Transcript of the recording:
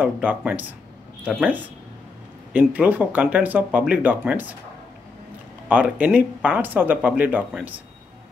Of documents. That means in proof of contents of public documents or any parts of the public documents.